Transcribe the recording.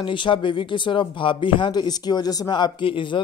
अनीशा बीवी की सिर्फ भाभी हैं तो इसकी वजह से मैं आपकी इज्जत।